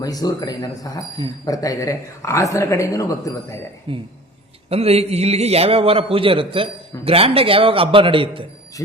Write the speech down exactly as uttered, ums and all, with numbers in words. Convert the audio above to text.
ಮೈಸೂರು ಕಡೆಯಿಂದನೂ ಸಹ ಬರ್ತಾ ಇದ್ದಾರೆ. ಹಾಸನ ಕಡೆಯಿಂದನೂ ಭಕ್ತರು ಬರ್ತಾ ಇದ್ದಾರೆ. ಹ್ಮ್ ಅಂದ್ರೆ ಈ- ಇಲ್ಲಿಗೆ ಯಾವ್ಯಾವ ವಾರ ಪೂಜೆ ಇರುತ್ತೆ, ಗ್ರ್ಯಾಂಡಾಗಿ ಯಾವ್ಯಾವ ಹಬ್ಬ ನಡೆಯುತ್ತೆ?